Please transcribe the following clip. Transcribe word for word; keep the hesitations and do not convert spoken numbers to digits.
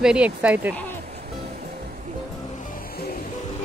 Very excited.